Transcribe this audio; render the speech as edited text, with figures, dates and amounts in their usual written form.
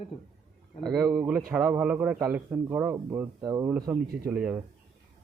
আগে ওগুলো ছাড়াও, ভালো করে কালেকশন করো, ওগুলো সব নিচে চলে যাবে।